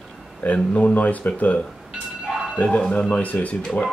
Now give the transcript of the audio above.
And no noise better. Then another noise here, you see what?